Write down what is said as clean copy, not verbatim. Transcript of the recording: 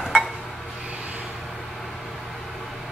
(no speech)